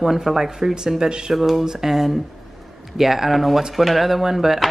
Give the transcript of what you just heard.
One for like fruits and vegetables, and yeah, I don't know what to put on the other one, but I